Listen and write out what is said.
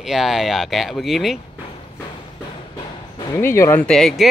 Ya, kayak begini. Ini joran TG.